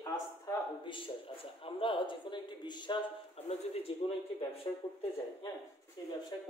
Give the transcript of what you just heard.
আস্থা ও বিশ্বাস। আচ্ছা, আমরা যে কোনো একটি বিশ্বাস, আমরা যদি যে কোনো একটি ব্যবসা করতে যাই, হ্যাঁ, সেই ব্যবসা।